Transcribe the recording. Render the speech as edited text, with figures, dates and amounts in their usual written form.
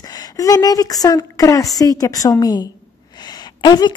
Δεν έδειξαν κρασί και ψωμί. Έδειξαν